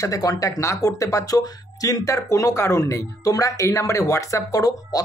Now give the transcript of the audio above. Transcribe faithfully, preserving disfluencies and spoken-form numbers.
সাথে কন্ট্যাক্ট না করতে পারছো, চিন্তার কোনো কারণ নেই। তোমরা এই নাম্বারে হোয়াটসঅ্যাপ করো।